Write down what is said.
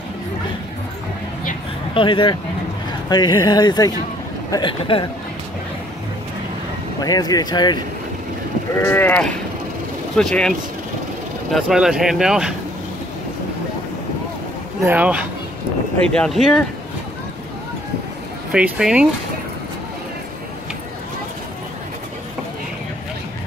Oh, hey there. Hey, thank you. My hand's getting tired. Switch hands. That's my left hand now. Now, paint down here. Face painting.